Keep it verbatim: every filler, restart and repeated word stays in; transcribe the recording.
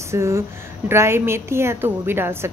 Dry मेथी है तो वो भी डाल सकते।